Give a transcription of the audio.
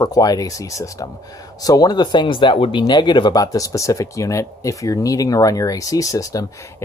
Quiet AC system. So one of the things that would be negative about this specific unit, if you're needing to run your AC system,